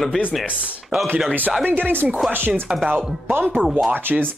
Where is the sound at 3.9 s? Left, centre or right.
Right.